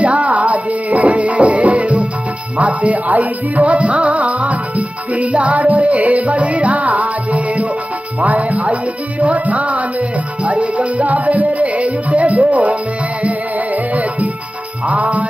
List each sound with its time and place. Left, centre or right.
0.0 s music: right
14.9 s music: right